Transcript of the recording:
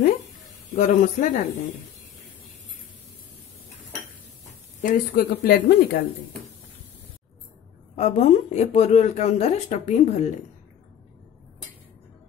में गरम मसाला डाल देंगे और इसको एक प्लेट में निकाल देंगे। अब हम ये परवल के अंदर स्टफिंग भर लेंगे।